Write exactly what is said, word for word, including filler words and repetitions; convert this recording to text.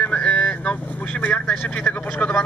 No, musimy jak najszybciej tego poszkodowanego.